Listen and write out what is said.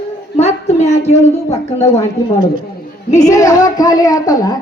ಮತ್ ಮ್ಯಾಗ ಹೇಳುದು, ಪಕ್ಕದಾಗ ವಾಂತಿ ಮಾಡುದು. ನಿಶೆ ಯಾವಾಗ ಖಾಲಿ ಆತಲ್ಲ.